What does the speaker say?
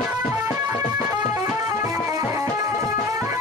(no speech)